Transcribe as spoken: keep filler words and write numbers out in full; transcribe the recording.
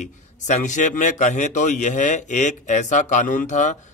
संक्षेप में कहें तो यह एक ऐसा कानून था।